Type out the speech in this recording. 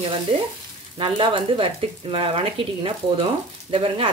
நீங்கள் வந்து நல்லா வந்து வணக்கிட்டிங்கன்னா போதும். இந்த பாருங்க.